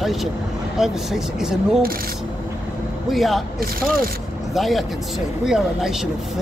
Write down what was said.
Overseas is enormous. We are, as far as they are concerned, we are a nation of